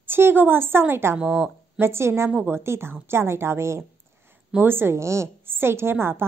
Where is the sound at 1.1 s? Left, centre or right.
Centre.